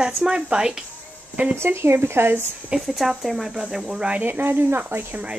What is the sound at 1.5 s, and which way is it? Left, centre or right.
Speech, right.